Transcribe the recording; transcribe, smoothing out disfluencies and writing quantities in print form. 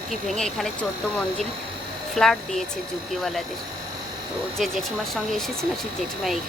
ভেঙে এখানে 14 মঞ্জিল ফ্ল্যাট দিয়েছে ঝুগ্গিওয়ালাদের। তো যে জেঠিমার সঙ্গে এসেছে না, সেই জেঠিমা।